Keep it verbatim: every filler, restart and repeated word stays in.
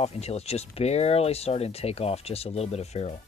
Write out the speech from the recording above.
Off until it's just barely starting to take off just a little bit of ferrule.